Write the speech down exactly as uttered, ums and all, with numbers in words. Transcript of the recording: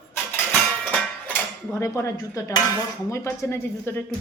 ঘরে পরা জুতোটা, আমার বর সময় পাচ্ছে না যে জুতোটা একটু।